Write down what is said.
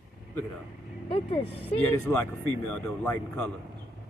Look at her. It's a she. Yeah, this is like a female though, light in color.